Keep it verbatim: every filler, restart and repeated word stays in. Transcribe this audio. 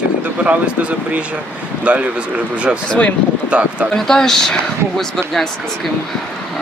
Добирались до Запоріжжя. Далі вже все. Своїм ходом. Так, так. Пам'ятаєш когось з Бердянська, з ким?